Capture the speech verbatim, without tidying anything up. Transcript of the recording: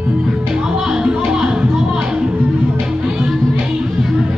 Kawal, kawal, kawal.